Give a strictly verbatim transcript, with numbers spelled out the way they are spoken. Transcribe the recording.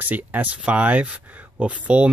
S five with full